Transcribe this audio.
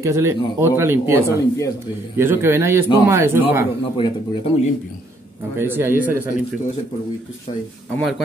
Hay que hacerle otra limpieza. Otra limpieza, sí. Y eso que ven ahí espuma, eso es no, pero, no, porque está muy limpio. Ok, sí, ahí está, ya está limpio. Todo ese polvito está ahí. Vamos a ver.